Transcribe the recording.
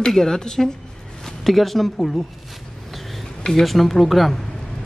300 ini. 360. 360 gram.